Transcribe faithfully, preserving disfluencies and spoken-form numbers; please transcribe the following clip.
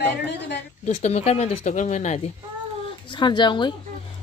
Dusto mekar ma dusto kar ma nadi. Sanjangoi.